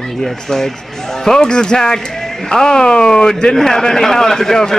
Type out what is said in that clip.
The EX legs. Focus attack! Oh, didn't have any health to go for.